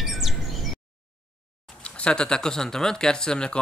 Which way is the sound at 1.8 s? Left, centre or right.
Left.